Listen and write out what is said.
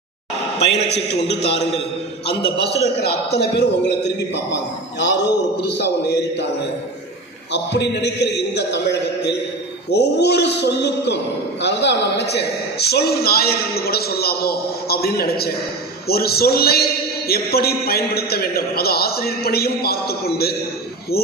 பயணச்சீட்டு ஒன்று தாருங்கள். அந்த பஸ்ஸில் இருக்கிற அத்தனை பேரும் உங்களை திரும்பி பார்ப்பாங்க, யாரோ ஒரு புதுசாக ஒன்று ஏறிட்டாங்க அப்படி நினைக்கிற இந்த தமிழகத்தில் ஒவ்வொரு சொல்லுக்கும், அதனால்தான் நான் நினைச்சேன் சொல் நாயகன் கூட சொல்லாமோ அப்படின்னு நினைச்சேன். ஒரு சொல்லை எப்படி பயன்படுத்த வேண்டும், அது ஆசிரியர் பணியும் பார்த்து கொண்டு.